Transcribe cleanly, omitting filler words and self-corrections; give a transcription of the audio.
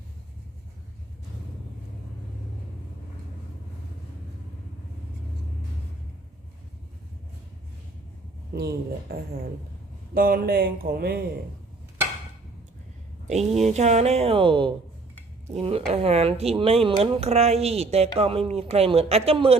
นี่แหละอาหารตอนแรงของแม่ ไอ้ Channel กินอาหารที่ไม่เหมือนใคร แต่ก็ไม่มีใครเหมือน อาจจะเหมือน